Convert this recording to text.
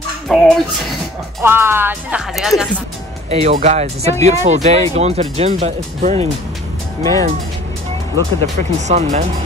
와, 진짜 가지가지 한다. Hey, yo, guys, it's a beautiful day going to the gym, but it's burning. Man, look at the freaking sun, man.